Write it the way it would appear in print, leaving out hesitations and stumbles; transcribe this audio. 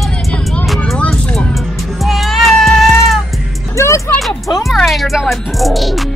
Jerusalem. Yeah! You look like a boomerang or something, like boom.